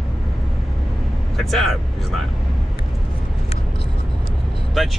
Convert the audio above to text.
Хотя, не знаю. Датчик.